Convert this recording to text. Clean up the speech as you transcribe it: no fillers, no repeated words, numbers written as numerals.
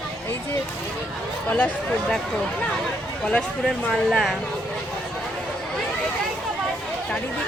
এই যে পলাশপুর দেখো, পলাশপুরের মালদা, চারিদিক।